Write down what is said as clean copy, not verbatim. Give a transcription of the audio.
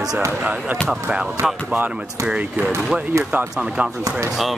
It's a tough battle. Top to bottom, it's very good. What are your thoughts on the conference race?